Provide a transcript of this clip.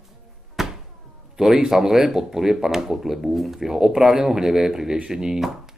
Ktorý samozrejme podporuje pána Kotlebu v jeho oprávnenom hneve pri riešení.